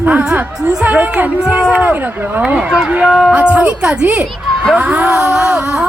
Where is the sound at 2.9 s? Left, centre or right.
Centre.